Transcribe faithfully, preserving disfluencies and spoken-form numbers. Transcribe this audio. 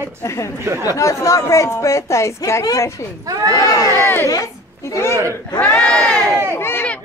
No, it's not Red's birthday, it's gate crashing. Hooray! Yes? Hip hip! Hooray!